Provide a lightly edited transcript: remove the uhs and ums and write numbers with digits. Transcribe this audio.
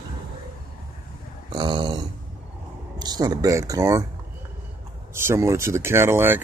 It's not a bad car. Similar to the Cadillac.